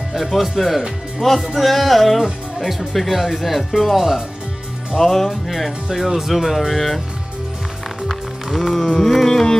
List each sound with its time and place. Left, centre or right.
0.1 s speech: centre
1.2 s speech: centre
1.6 s speech: centre
4.9 s a sound: centre
5.9 s speech: centre
8.5 s a sound: centre